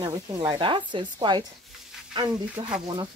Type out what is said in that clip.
Everything like that. So it's quite handy to have one of